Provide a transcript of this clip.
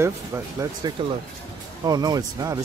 But let's take a look. Oh, no, it's not.